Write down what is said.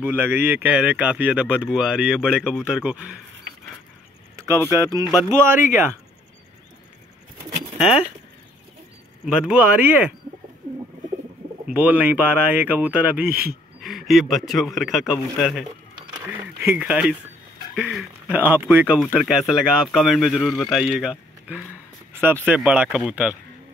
बदबू लग रही है, कह रहे काफ़ी ज़्यादा बदबू आ रही है बड़े कबूतर को। तो कब तुम बदबू आ रही क्या है? बदबू आ रही है, बोल नहीं पा रहा है ये कबूतर अभी। ये बच्चों भर का कबूतर है। गाइस आपको ये कबूतर कैसा लगा आप कमेंट में ज़रूर बताइएगा। सबसे बड़ा कबूतर।